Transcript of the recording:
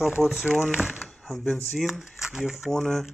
Portion an Benzin. Hier vorne.